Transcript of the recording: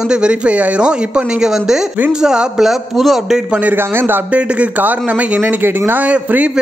வந்து வெரிஃபை ஆயிரும். இப்போ நீங்க வந்து வின்சோ ஆப்ல புது அப்டேட் பண்ணிருக்காங்க. இந்த அப்டேட்டுக்கு காரணமே என்னன்னு கேட்டீங்கன்னா, ஃப்ரீ